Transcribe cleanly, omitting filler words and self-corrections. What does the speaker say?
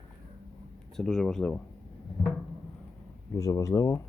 Це дуже важливо. Дуже важливо.